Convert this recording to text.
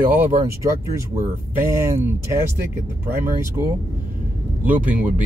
All of our instructors were fantastic at the primary school. Looping would be